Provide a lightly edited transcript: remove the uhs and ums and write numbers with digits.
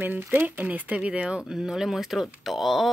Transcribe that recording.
En este video no le muestro todo.